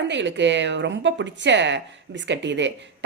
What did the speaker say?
குழந்தைகளுக்கு ரொம்ப பிடிச்ச பிஸ்கட் இது.